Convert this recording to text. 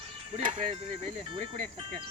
ಕುಡಿ, ಬೈಲಿ ಉರಿ ಕುಡಿ ಅದಕ್ಕೆ.